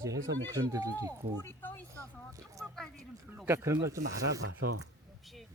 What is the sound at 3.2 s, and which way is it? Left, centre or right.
Speech, right.